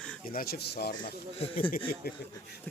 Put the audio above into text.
Іначе в Сарнах.